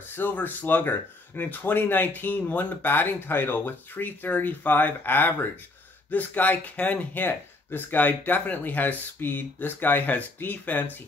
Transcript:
Silver Slugger. And in 2019, won the batting title with .335 average. This guy can hit. This guy definitely has speed. This guy has defense.